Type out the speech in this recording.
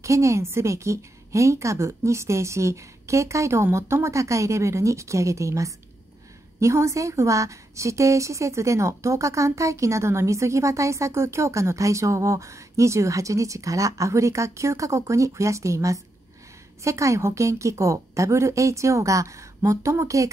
懸念すべき変異株に指定し、警戒度を最も高いレベルに引き上げています。日本政府は指定施設での10日間待機などの水際対策強化の対象を28日からアフリカ9カ国に増やしています。世界保健機構 WHO が最も警